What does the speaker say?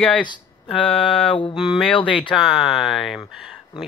Guys, mail day time. Let me